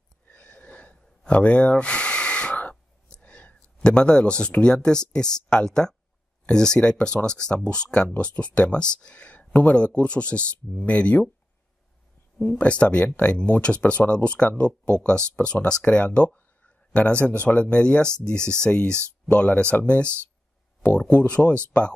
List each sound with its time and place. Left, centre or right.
0.3 s a sound: centre
2.7 s whispering: centre
3.8 s speech: centre
12.5 s speech: left
16.6 s a sound: left
17.4 s speech: left